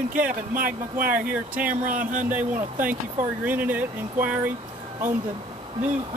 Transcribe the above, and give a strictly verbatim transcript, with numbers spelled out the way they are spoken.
Kevin, Mike McGuire here at Tameron Hyundai. Want to thank you for your internet inquiry on the new